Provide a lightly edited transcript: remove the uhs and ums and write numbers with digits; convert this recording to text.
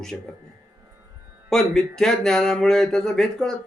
शकत नाही. पण मिथ्या ज्ञानामुळे त्याचा भेद कळत.